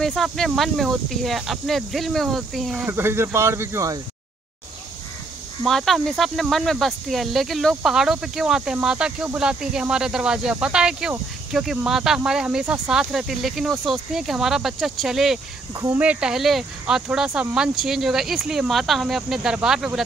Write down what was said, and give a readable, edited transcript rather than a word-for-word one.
हमेशा अपने मन में होती है, अपने दिल में होती है। तो इधर पहाड़ पे क्यों आए? माता हमेशा अपने मन में बसती है, लेकिन लोग पहाड़ों पे क्यों आते हैं? माता क्यों बुलाती है कि हमारे दरवाजे आओ? पता है क्यों? क्योंकि माता हमारे हमेशा साथ रहती है, लेकिन वो सोचती है कि हमारा बच्चा चले, घूमे, टहले और थोड़ा सा मन चेंज होगा, इसलिए माता हमें अपने दरबार पे बुलाती।